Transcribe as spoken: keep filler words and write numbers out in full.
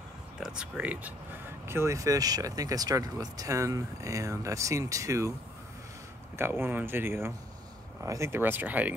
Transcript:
That's great. Killifish, I think I started with ten, and I've seen two. I got one on video. I think the rest are hiding.